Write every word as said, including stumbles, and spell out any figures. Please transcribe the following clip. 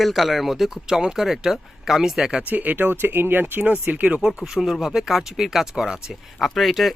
কালারের মধ্যে খুব চমৎকার একটা কামিজ দেখাচ্ছি। এটা হচ্ছে ইন্ডিয়ান চিনন সিল্কের ওপর খুব সুন্দরভাবে কারচুপির কাজ করা আছে। আপনারা এটা।